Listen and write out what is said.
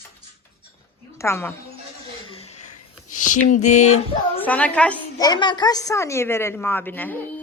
Tamam. Şimdi sana kaç, Eymen kaç saniye verelim abine?